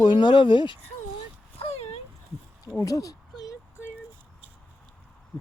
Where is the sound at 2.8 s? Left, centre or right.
Left.